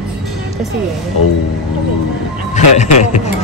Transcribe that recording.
Cái gì vậy? Ồ.